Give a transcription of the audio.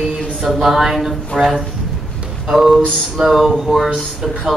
Leaves a line of breath. Oh, slow horse, the color.